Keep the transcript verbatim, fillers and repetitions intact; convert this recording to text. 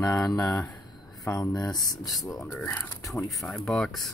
On, uh, found this just a little under twenty-five bucks.